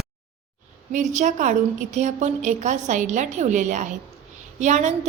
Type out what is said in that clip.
मिरच्या काढून इथे आपण एका साईडला ठेवलेल्या आहेत. यानंतर.